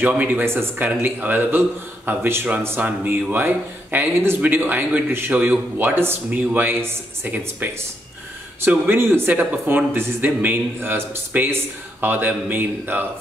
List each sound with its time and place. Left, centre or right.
0.0 s speech: right